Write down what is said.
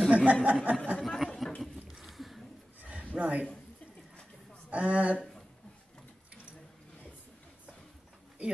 Right.